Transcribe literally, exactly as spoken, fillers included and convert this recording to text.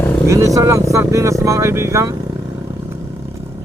Ginisa lang sardinas mga kaibigan.